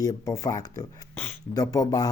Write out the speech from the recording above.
По факту допомагає.